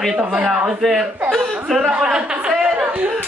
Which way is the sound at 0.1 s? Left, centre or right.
Right.